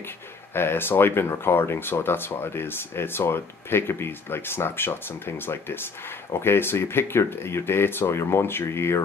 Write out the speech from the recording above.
So I've been recording, so that's what it is. So pic would be like snapshots and things like this. Okay, so you pick your date, so your month, your year.